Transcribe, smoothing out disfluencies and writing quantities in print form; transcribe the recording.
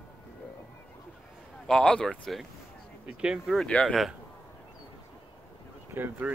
Yeah. Well, that was worth seeing. It came through at the end. Yeah. Came through.